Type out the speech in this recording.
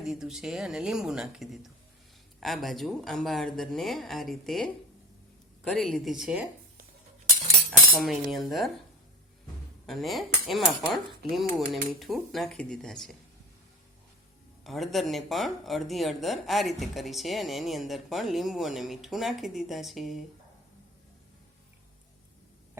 દીધું છે અને લીંબુ નાખી દીધું. આ બાજુ આંબા હળદરને આ રીતે કરી લીધી છે આ ખમણીની અંદર અને એમાં પણ લીંબુ અને મીઠું નાખી દીધા છે. હળદરને પણ અડધી હળદર આ રીતે કરી છે અને એની અંદર પણ લીંબુ અને મીઠું નાખી દીધા છે.